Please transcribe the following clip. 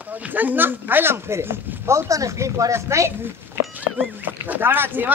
ના હાલ આમ ફેરે બહુ તને ભી પડે છે નહીં, ધાણા જેવા.